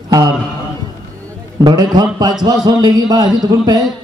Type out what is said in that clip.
और नोडे खन पांचवा सोन लगी बा हजू तबुन पे।